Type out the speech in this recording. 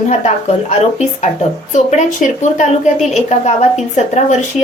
गुन्हा दाखल, आरोपीस अटक. चोपड्यात शिरपूर तालुक्यातील एका गावातील 17 वर्षीय.